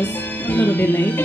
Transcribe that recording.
A little bit late.